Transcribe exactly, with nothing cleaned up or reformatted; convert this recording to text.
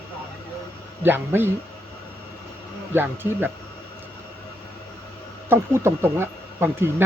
อย่างไม่ อย่างที่แบบ ต้องพูดตรงๆว่าบางที